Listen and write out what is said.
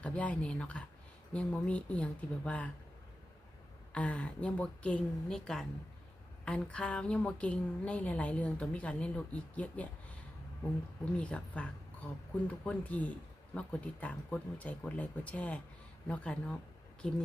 กับยายแน่เนาะค่ะ ยังบ่มีอีหยังที่แบบว่า ยังบ่เก่งในการ อ่านข่าวยังบ่เก่งในหลาย ๆ เรื่องต้องมีการเรียนรู้อีกเยอะแยะ บุมีก็ฝากขอบคุณทุกคนที่มากดติดตามกดหัวใจกดไลค์กดแชร์เนาะค่ะเนาะคลิปนี้